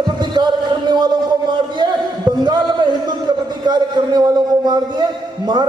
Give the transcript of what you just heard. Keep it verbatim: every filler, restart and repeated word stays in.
प्रति कार्य करने वालों को मार दिए, बंगाल में हिंदुत्व के प्रति कार्य करने वालों को मार दिए, मार।